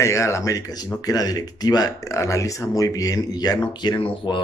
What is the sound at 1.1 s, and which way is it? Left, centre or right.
Speech, left.